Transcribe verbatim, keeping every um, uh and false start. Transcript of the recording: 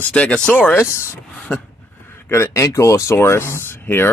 Stegosaurus. Got an Ankylosaurus here.